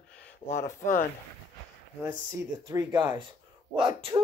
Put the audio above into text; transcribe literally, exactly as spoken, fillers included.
A lot of fun. Let's see the three guys. What, two?